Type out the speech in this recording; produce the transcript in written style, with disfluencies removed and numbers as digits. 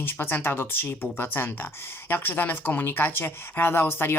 5% do 3,5%. Jak czytamy w komunikacie, Rada ustaliła